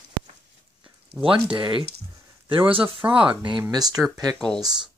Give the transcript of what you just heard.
One day, there was a frog named Mr. Pickles.